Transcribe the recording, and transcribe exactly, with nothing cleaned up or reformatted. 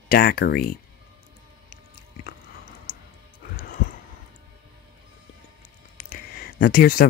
Daiquiri. Now, tier seven.